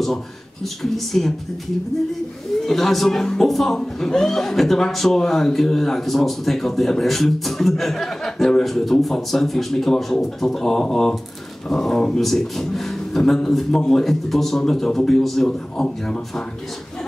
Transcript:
Sånn: «Skulle vi se på den filmen, eller?» Og det er sånn: Å, faen! Etter hvert så er det ikke så vanskelig å tenke at det ble slutt. Det ble slutt. Hun fant seg en fyr som ikke var så opptatt av musikk. Men mange år etterpå så møtte jeg henne på byen, og så sier hun at jeg angrer meg fælt, altså.